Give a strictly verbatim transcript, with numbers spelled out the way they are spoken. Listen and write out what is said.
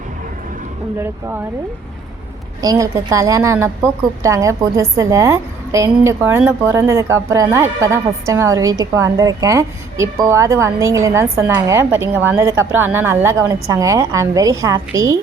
நம்மளோட காரு. எங்களுக்கு கல்யாணம் ஆனப்போ கூப்பிட்டாங்க புதுசில். ரெண்டு குழந்த பிறந்ததுக்கு அப்புறம் தான் இப்போ தான் ஃபஸ்ட் டைம் அவர் வீட்டுக்கு வந்திருக்கேன். இப்போவாது வந்தீங்களேன்னு தான் சொன்னாங்க. பட் இங்கே வந்ததுக்கப்புறம் அண்ணா நல்லா கவனிச்சாங்க. I am very happy.